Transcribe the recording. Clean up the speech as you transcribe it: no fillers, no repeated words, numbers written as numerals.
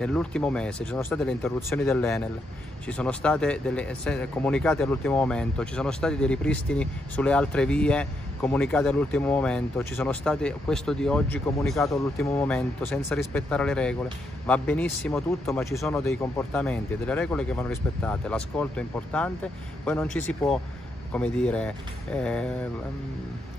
Nell'ultimo mese ci sono state le interruzioni dell'Enel, ci sono state delle comunicate all'ultimo momento, ci sono stati dei ripristini sulle altre vie comunicate all'ultimo momento, ci sono stati questo di oggi comunicato all'ultimo momento senza rispettare le regole. Va benissimo tutto, ma ci sono dei comportamenti e delle regole che vanno rispettate. L'ascolto è importante, poi non ci si può, come dire,